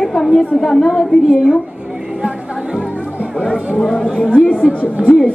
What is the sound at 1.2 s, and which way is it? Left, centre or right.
Speech, centre.